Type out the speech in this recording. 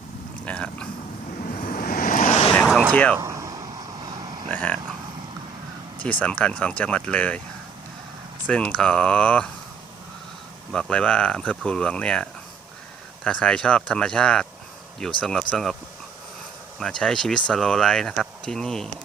นะฮะ แหล่งท่องเที่ยว นะฮะ ที่สำคัญของจังหวัดเลย ซึ่งขอ บอกเลยว่าอำเภอภูหลวงเนี่ย ถ้าใครชอบธรรมชาติอยู่สงบสงบ มาใช้ชีวิต slow life นะครับที่นี่